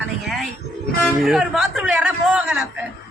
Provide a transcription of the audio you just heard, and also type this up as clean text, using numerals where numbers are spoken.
நீங்க ஒரு பாத்ரூம்ல யாரா போவாங்களா?